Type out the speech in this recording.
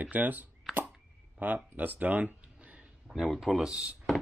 Like this. Pop, that's done. Now we pull this.